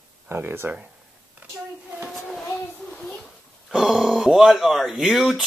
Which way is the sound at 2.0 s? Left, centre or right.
Centre.